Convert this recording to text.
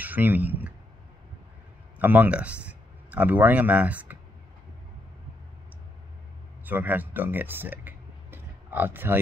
Streaming Among Us. I'll be wearing a mask so my parents don't get sick. I'll tell